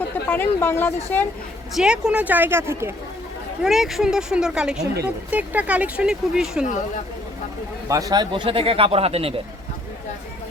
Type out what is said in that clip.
করতে পারেন বাংলাদেশের যে কোনো জায়গা থেকে। অনেক সুন্দর সুন্দর কালেকশন, প্রত্যেকটা কালেকশনই খুবই সুন্দর। বাসায় বসে থেকে কাপড় হাতে নেবে।